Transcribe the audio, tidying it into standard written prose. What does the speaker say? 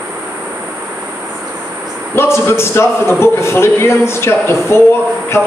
Lots of good stuff in the book of Philippians, chapter 4, a couple